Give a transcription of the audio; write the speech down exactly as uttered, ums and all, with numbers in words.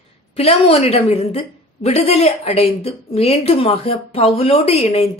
பிலமோனிடமிருந்து விடுதலை அடைந்து மீண்டுமாக பவுலோடு இணைந்து.